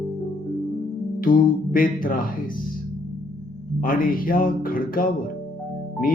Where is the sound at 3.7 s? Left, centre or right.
Left.